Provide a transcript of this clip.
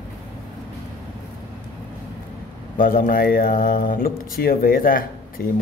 Và dòng này lúc chia vế ra thì.